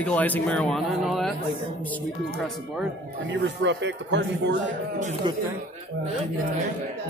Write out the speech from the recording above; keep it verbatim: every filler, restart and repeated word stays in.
Legalizing marijuana and all that, like sweeping across the board. The neighbors brought back the parking board, which is a good thing.